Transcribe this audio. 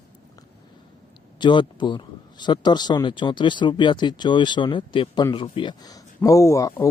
જોધપુર 1734 રૂપિયાથી 2453 રૂપિયા. મહુવા.